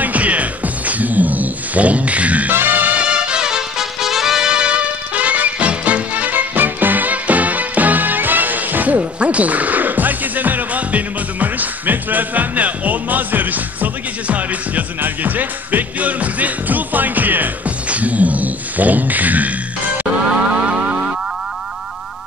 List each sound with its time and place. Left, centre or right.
0.0 s music: right
2.5 s music: right
3.0 s music: right
17.8 s a sound: right
20.2 s music: right